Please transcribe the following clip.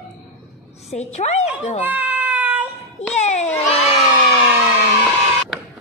Say triangle. Yay!